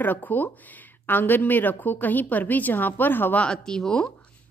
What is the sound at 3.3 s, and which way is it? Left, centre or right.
Speech, centre.